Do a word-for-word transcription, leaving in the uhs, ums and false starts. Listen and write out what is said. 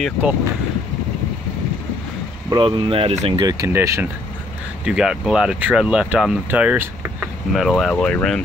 Vehicle. But other than that, is in good condition. Do got a lot of tread left on the tires, metal alloy rims.